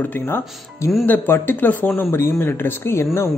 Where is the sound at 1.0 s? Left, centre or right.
Left.